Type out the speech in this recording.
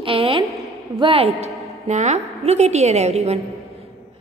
And white. Now look at here, everyone.